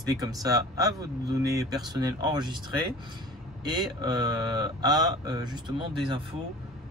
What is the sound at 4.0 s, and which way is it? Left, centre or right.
Speech, centre.